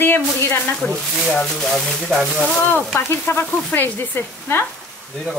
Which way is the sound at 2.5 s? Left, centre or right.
Left.